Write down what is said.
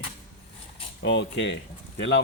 โอเค เดี๋ยวเรา